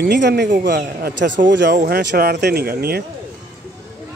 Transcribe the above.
नहीं करने को कहा है। अच्छा सो जाओ, हैं, शरारतें नहीं करनी है।